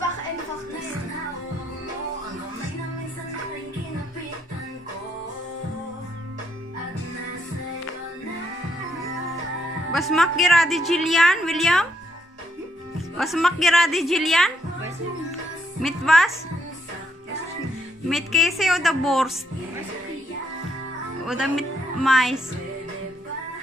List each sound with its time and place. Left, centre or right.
9.9 s a woman's voice: centre
13.2 s a woman's voice: centre
15.8 s speech: centre
18.0 s a woman's voice: centre
21.3 s speech: centre